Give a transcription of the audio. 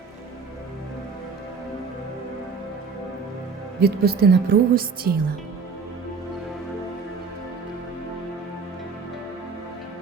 Відпусти напругу з тіла.